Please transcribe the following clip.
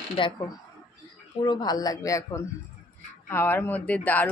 দেখো পুরো ভাল লাগবে এখন হাওয়ার মধ্যে দারুণ।